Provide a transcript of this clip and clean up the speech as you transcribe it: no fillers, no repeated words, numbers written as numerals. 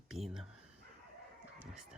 Піна. Ось так.